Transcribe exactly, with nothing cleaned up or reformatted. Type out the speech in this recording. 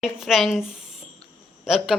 Friends, welcome.